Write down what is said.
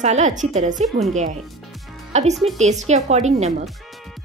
मसाला अच्छी तरह से भुन गया है। अब इसमें टेस्ट के अकॉर्डिंग नमक,